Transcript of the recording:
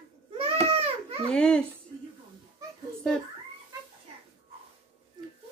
Mom! Yes. What's that?